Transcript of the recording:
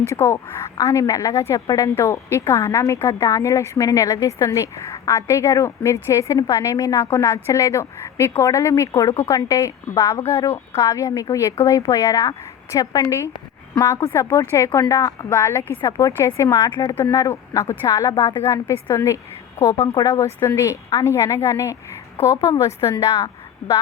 ఉంచుకో అని మెల్లగా చెప్పడంతో ఇక అనామిక ధాన్యలక్ష్మిని నిలదీస్తుంది. అత్తయ్య గారు, మీరు చేసిన పనేమీ నాకు నచ్చలేదు. మీ కోడలు మీ కొడుకు కంటే బావగారు కావ్య మీకు ఎక్కువైపోయారా చెప్పండి? మాకు సపోర్ట్ చేయకుండా వాళ్ళకి సపోర్ట్ చేసి మాట్లాడుతున్నారు. నాకు చాలా బాధగా అనిపిస్తుంది, కోపం కూడా వస్తుంది అని అనగానే, కోపం వస్తుందా?